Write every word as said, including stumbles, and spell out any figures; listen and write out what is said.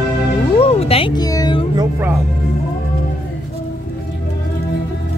Ooh, thank you. No problem.